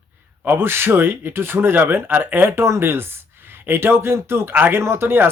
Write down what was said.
অবশ্যই একটু শুনে যাবেন। আর add on reels এটাও কিন্তু আগের মতনই।